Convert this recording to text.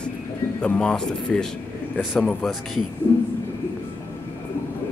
The monster fish that some of us keep.